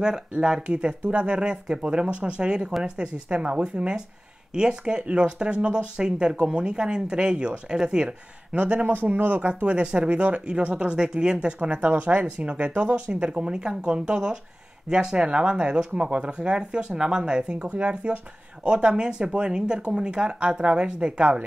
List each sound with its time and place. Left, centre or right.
0.4 s speech: centre
8.5 s speech: right
9.2 s speech: right
9.5 s speech: right